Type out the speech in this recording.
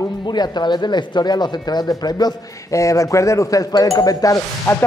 Bunbury a través de la historia de las entregas de premios. Recuerden, ustedes pueden comentar a